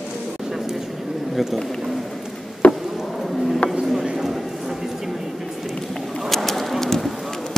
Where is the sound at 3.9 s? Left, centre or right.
Centre.